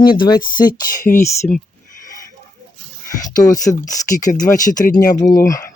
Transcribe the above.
28. То це скільки, 2 чи 3 дня було.